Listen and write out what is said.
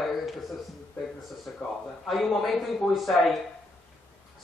Stesse cose. Hai un momento in cui sei.